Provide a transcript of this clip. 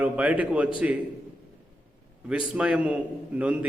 బయటకు వచ్చి విస్మయము నొంది.